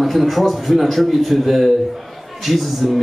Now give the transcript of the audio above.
A kind of cross between a tribute to the Jesus and